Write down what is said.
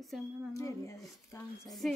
Semana no. Sería descansa. Sí.